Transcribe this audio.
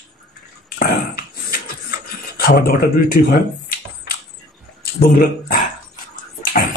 খাবার দাবারটা যদি ঠিক হয় বন্ধুরা।